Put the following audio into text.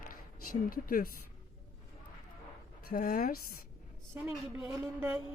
Şimdi düz. Ters. Senin gibi elinde.